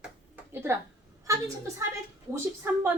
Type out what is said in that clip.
얘들아, 확인 체크 453번.